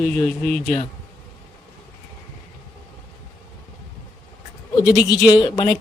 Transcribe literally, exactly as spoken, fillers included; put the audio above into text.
ও যদি কিছু মানে।